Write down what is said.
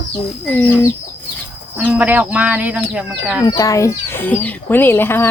อืม มันบ่ได้ออกมานี่ตั้งเทื่อมันก็ มันไกล มื้อนี้เลยฮะ